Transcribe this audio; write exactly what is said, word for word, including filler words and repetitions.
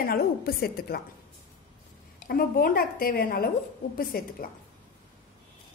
அளவு உப்பு சேர்த்துக்கலாம். நம்ம போண்டாக்கு தேவையான அளவு உப்பு சேர்த்துக்கலாம்.